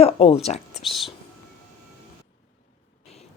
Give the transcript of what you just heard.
Olacaktır.